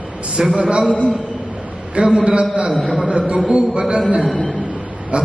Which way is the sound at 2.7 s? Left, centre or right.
Centre.